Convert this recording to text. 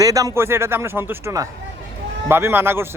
এই দাম কইছে এটাতে আপনি সন্তুষ্ট না? ভাবি মানা করছে।